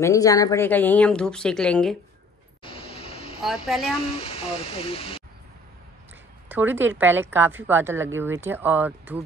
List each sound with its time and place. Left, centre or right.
0.0 s speech: centre
2.6 s a sound: centre
3.4 s speech: centre
4.0 s speech: left
6.5 s a woman's voice: centre